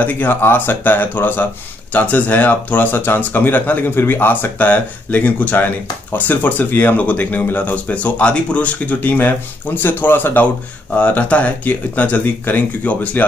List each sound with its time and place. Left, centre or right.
0.0 s speech: left